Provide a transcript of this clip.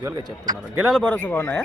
వేలుగా చెప్తున్నారు. గిలాల భరోసా బాగున్నాయా?